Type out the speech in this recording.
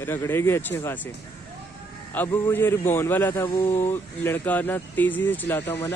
रगड़े गए अच्छे खासे। अब वो जो रिबॉन वाला था वो लड़का ना तेज़ी से चलाता हुआ ना।